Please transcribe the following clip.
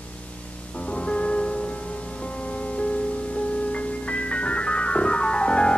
(no speech)